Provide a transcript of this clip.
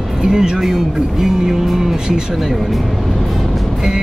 In-enjoy yung season na yun. Eh,